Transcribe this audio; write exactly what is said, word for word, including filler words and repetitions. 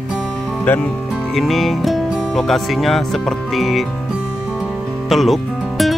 Dan ini lokasinya seperti teluk.